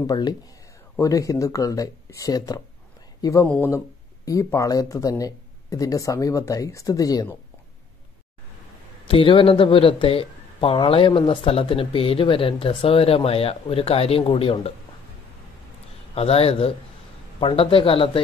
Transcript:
പള്ളി, ഒരു ഹിന്ദുക്കളുടെ ക്ഷേത്രം. ഇവ മൂന്നും ഈ പാളയത്ത് തന്നെ ഇതിൻ്റെ സമീപത്തായി സ്ഥിതി ചെയ്യുന്നു. തിരുവനന്തപുരത്തെ പാളയം എന്ന സ്ഥലത്തിന് പേര് വരാൻ രസകരമായ ഒരു കാര്യം കൂടിയുണ്ട്. അതായത് പണ്ടത്തെ കാലത്ത്